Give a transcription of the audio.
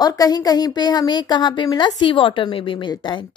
और कहीं कहीं पे हमें कहाँ पे मिला, सी वाटर में भी मिलता है।